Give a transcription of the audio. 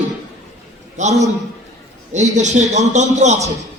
কারণ এই দেশে গণতন্ত্র আছে।